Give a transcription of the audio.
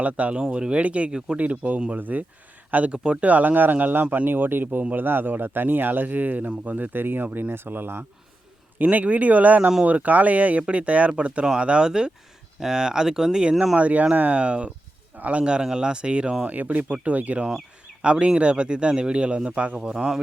வளர்த்தாலும் ஒரு வேடிக்கைக்கு கூட்டிகிட்டு போகும்பொழுது அதுக்கு பொட்டு அலங்காரங்கள்லாம் பண்ணி ஓட்டிகிட்டு போகும்பொழுது தான் அதோட தனி அழகு நமக்கு வந்து தெரியும் அப்படின்னே சொல்லலாம். இன்றைக்கி வீடியோவில் நம்ம ஒரு காளையை எப்படி தயார்படுத்துகிறோம், அதாவது அதுக்கு வந்து என்ன மாதிரியான அலங்காரங்கள்லாம் செய்கிறோம், எப்படி பொட்டு வைக்கிறோம் அப்படிங்கிறத பற்றி தான் இந்த வீடியோவில் வந்து பார்க்க போகிறோம்.